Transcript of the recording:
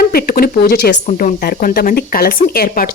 పెట్టుకుని పూజ చేసుకుంటూ ఉంటారు. కొంతమంది కలసం ఏర్పాటు.